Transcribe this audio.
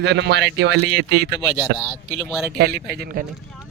जण मराठीवाले येते इथं बाजारात, तुला मराठी आली पाहिजे का नाही?